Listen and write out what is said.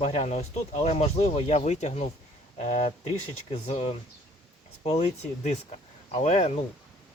Багряне ось тут, але, можливо, я витягнув трішечки з полиці диска. Але, ну,